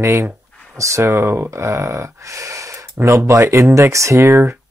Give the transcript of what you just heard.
Name. So not by index here.